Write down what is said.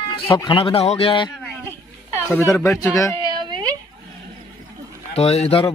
सब खाना पीना हो गया है, सब इधर बैठ चुके हैं। तो इधर।